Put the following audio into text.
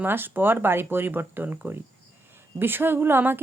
মাস পর বাড়ি পরিবর্তন করি। বিষয়গুলো আমাকে।